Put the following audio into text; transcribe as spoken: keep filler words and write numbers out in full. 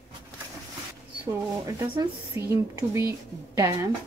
So it doesn't seem to be damp.